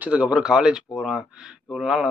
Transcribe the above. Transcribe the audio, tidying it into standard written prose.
முடிச்சதுக்கப்புறம் காலேஜ் போகிறேன், இவ்வளோ நாள்.